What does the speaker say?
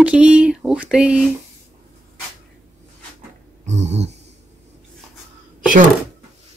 Ух ты. Угу. Все.